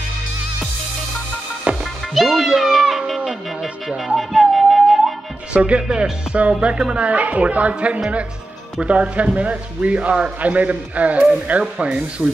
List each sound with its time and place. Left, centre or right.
2.1 s music: centre
2.4 s music: centre
3.2 s music: centre
4.2 s music: centre
5.5 s a man's voice: right
12.2 s speech: centre